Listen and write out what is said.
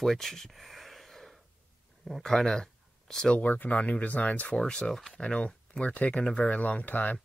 Which we're kind of still working on new designs for, so I know we're taking a very long time.